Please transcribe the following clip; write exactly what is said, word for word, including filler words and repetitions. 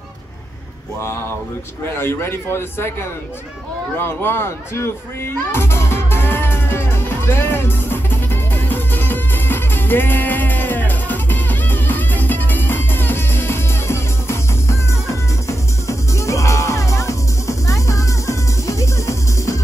Wow, looks great. Are you ready for the second round? One, two, three. And dance. Yeah. Wow.